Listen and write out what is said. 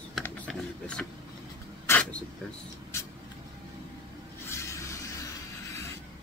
It's the basic test.